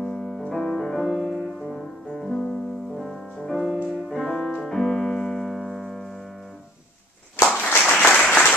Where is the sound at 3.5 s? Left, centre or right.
Centre.